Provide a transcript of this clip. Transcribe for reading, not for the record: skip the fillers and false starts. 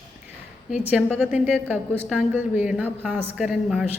ഈ ചെമ്പകത്തിന്റെ കക്കൂസ് ടാങ്കിൽ വീണ ഭാസ്കരൻ മാഷ്.